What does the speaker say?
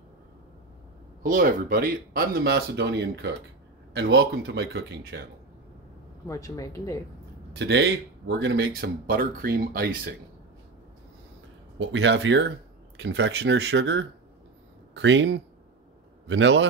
Hello everybody, I'm the Macedonian Cook, and welcome to my cooking channel. What you making, Dave? Today, we're going to make some buttercream icing. What we have here, confectioner's sugar, cream, vanilla,